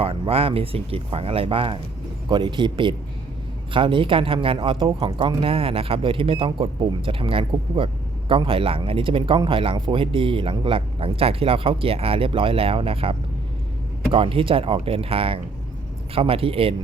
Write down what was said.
อนว่ามีสิ่งกีดขวางอะไรบ้าง กดอีกทีปิด คราวนี้การทำงาน auto ของกล้องหน้านะครับ โดยที่ไม่ต้องกดปุ่มจะทำงานควบคู่กับกล้องถอยหลัง อันนี้จะเป็นกล้องถอยหลัง Full HD หลังจากที่เราเข้าเกียร์ R เรียบร้อยแล้วนะครับ ก่อนที่จะออกเดินทางเข้ามาที่ N.